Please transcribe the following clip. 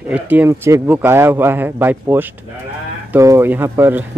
ATM chequebook आया हुआ है बाय पोस्ट, तो यहाँ पर।